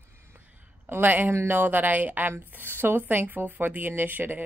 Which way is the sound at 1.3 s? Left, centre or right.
Right.